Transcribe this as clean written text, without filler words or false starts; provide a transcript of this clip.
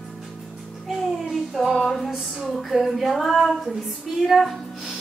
E ritorno su, cambia lato, inspira.